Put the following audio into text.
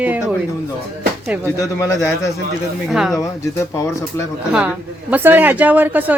कुठं पण घेऊन जावा. हे बघा. जिथं तुम्हाला जायचं असेल तिथं तुम्ही घेऊन जावा, जिथं पॉवर सप्लाय फक्त लागेल. मग सर, ह्याच्यावर कसं?